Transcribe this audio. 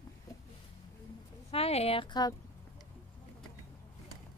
Hi, Jakob.